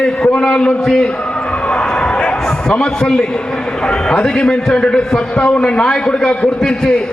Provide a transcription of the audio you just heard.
కోణాల నుంచి సమస్యల్ని అధిగమించేటువంటి సత్తా ఉన్న నాయకుడిగా గుర్తించి.